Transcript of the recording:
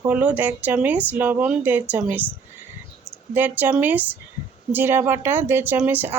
হলুদ 1 চামচ, লবণ 1.5 চামচ, 1.5 চামচ জিরা বাটা, 1.5 চামচ।